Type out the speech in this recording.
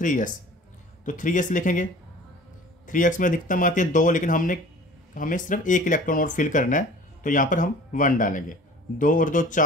3s, तो 3s लिखेंगे। 3x में अधिकतम आती है 2, लेकिन हमें सिर्फ एक इलेक्ट्रॉन और फिल करना है, तो यहाँ पर हम 1 डालेंगे। 2 और 2 4।